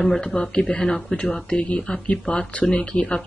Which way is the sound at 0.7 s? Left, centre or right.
Left.